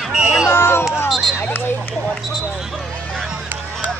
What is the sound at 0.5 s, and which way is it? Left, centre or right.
Hubbub, left.